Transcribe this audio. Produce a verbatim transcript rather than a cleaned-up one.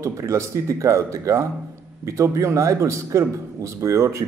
Prilastiti kaj od tega, bi to bil najbolj skrb vzbujajoči.